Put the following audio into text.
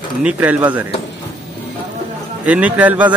নিকরাইল বাজারে। এই নিকরাইল বাজার।